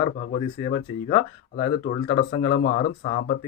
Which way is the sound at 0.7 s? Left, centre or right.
Left.